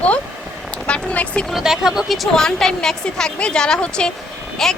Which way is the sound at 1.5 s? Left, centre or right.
Centre.